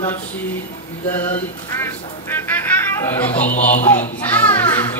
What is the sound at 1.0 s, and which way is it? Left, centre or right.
Speech, centre.